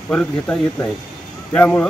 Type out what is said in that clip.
परत घेता येत नाही. त्यामुळं.